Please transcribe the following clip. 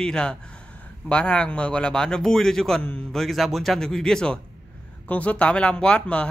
Là bán hàng mà gọi là bán cho vui thôi, chứ còn với cái giá 400 thì quý vị biết rồi. Công suất 85W mà.